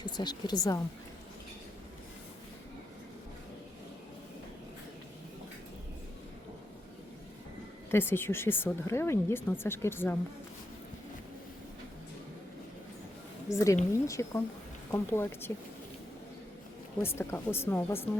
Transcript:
Це шкірзам. 1600 гривень, дійсно, це шкірзам. З ремінчиком в комплекті. Ось така основа знизу.